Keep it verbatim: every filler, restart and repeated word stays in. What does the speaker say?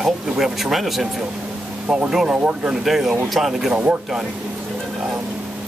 I hope that we have a tremendous infield. While we're doing our work during the day, though, we're trying to get our work done. Um,